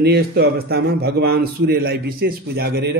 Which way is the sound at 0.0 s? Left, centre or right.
Right.